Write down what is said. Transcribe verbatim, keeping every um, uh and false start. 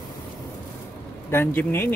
Dan Jimny ini